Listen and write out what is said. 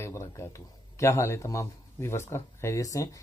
वबरकातुहू। क्या हाल है तमाम व्यूवर्स का, खैरियत से हैं?